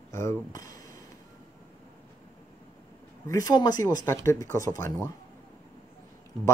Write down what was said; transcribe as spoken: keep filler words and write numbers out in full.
Uh, Reformasi was started because of Anwar.